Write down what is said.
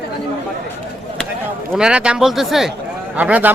ওনারা দাম বলতেছে, আপনার দাম।